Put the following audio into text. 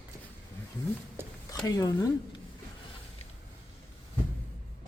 여기는 타이어는.